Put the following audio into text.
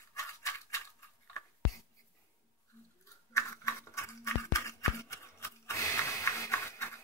(no speech)